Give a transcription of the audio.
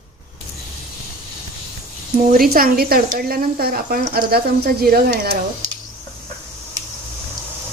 मोहरी चांगली तडतडल्यानंतर आपण अर्धा चमचा जिरं घालणार आहोत.